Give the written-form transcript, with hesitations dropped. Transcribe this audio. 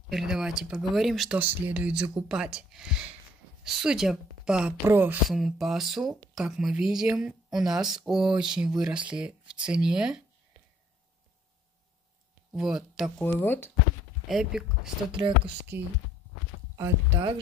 Теперь давайте поговорим, что следует закупать. Судя по прошлому пасу, как мы видим, у нас очень выросли в цене. Вот такой вот эпик статрековский, а также